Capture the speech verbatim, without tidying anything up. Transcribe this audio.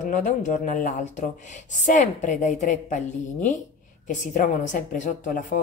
Da un giorno all'altro, sempre dai tre pallini che si trovano sempre sotto la